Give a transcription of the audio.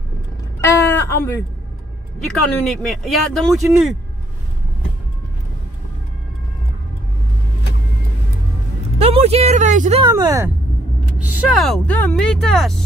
Ambu. Je kan nu niet meer. Ja, dan moet je nu. Dan moet je eerder wezen, dame. Zo, de mythes.